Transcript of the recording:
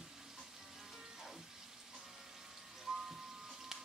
(no speech)